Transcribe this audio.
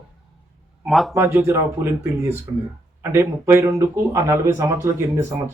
మహాత్మా జ్యోతిరావు పూలేని పెళ్లి చేసుకున్నది. అంటే 32కు ఆ 40 సంవత్సరాలకి 8 సంవత్సరాలు.